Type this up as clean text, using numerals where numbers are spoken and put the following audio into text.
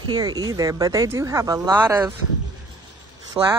Here either, but they do have a lot of flowers.